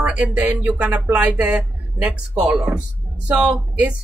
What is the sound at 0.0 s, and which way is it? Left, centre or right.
A woman's voice, right.